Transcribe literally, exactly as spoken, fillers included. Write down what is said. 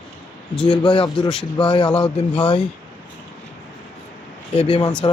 জুয়েল ভাই, আব্দুর রশিদ ভাই, আলাউদ্দিন ভাই, A B M answer.